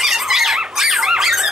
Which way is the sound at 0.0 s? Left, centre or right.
Centre.